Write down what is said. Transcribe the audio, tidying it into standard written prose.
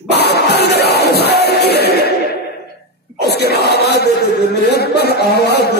72 जगह हुसैन की है। उसके बाद आवाज देते थे, मेरे अकबर आवाज।